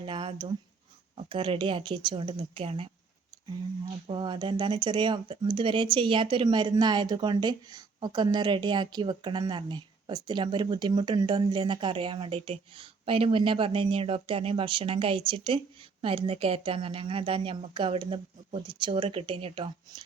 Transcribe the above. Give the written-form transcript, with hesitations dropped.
എല്ലാതും ഒക്കെ റെഡിയാക്കി വെച്ചുകൊണ്ട് നിൽക്കുകയാണ്. അപ്പോൾ അതെന്താണ്, ചെറിയ ഇതുവരെ ചെയ്യാത്തൊരു മരുന്നായതുകൊണ്ട് ഒക്കെ ഒന്ന് റെഡിയാക്കി വെക്കണം എന്ന് പറഞ്ഞേ. ഫസ്റ്റിലാകുമ്പോൾ ഒരു ബുദ്ധിമുട്ടുണ്ടോ ഇല്ലേന്നൊക്കെ അറിയാൻ വേണ്ടിയിട്ട്. അപ്പോൾ അതിന് മുന്നേ പറഞ്ഞു കഴിഞ്ഞാൽ ഡോക്ടർ പറഞ്ഞു ഭക്ഷണം കഴിച്ചിട്ട് മരുന്ന് കയറ്റാന്ന് പറഞ്ഞു. അങ്ങനെ അതാ നമുക്ക് അവിടുന്ന് പൊതിച്ചോറ് കിട്ടീന് കേട്ടോ.